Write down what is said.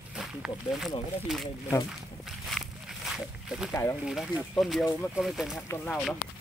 พี่กบเดินถนนก็ได้พี่ ครับ แต่พี่ไก่ลองดูนะพี่ต้นเดียวมันก็ไม่เป็นฮะต้นเน่าเนาะ